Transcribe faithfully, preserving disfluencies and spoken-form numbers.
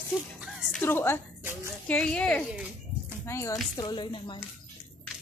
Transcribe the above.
Straw, ah, carrier. Ngayon, stroller naman.